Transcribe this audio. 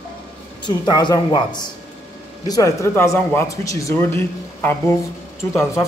2000 watts. This one is 3000 watts, which is already above 2000.